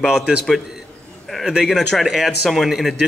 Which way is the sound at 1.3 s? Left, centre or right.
Centre.